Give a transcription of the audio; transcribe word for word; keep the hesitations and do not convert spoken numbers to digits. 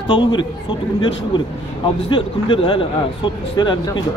Аяқталу керек, сот үкімдері шығу керек. Ал бізде үкімдер әлі, а, сот істері әлі біткен жоқ.